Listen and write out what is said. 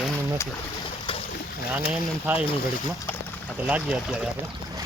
એમને નથી. અને આને એમને એમ થાય નહીં ઘડીકમાં. આ તો લાગીએ અત્યારે આપણે.